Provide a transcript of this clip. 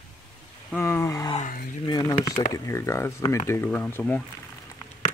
Give me another second here, guys. Let me dig around some more.